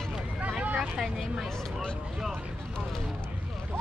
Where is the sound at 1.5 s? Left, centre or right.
Centre.